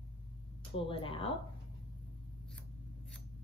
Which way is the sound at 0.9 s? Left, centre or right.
Centre.